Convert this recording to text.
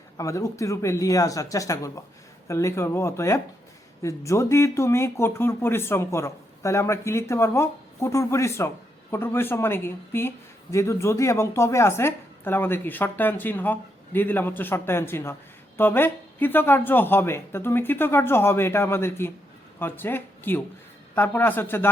আমাদের উক্তি রূপে নিয়ে আসার চেষ্টা করব। তাহলে লিখে পারবো, অতএব যদি তুমি কঠোর পরিশ্রম করো, তাহলে আমরা কি লিখতে পারবো? কঠোর পরিশ্রম। কঠোর পরিশ্রম মানে কি? পি। যেহেতু যদি এবং তবে আছে, তাহলে আমাদের কি শর্তায়ন চিহ্ন দিয়ে দিলাম, হচ্ছে শর্তায়ন চিহ্ন। তবে কৃতকার্য হবে, তা তুমি কৃতকার্য হবে, এটা আমাদের কি হচ্ছে? কিউ। তারপরে আছে হচ্ছে।